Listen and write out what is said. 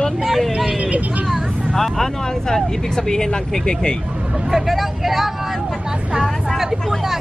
Ano ang ibig sabihin ng KKK? Kagalang-galangan, Katipunan.